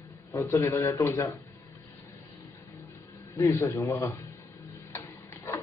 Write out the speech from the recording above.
好，再给大家种一下绿色熊猫啊。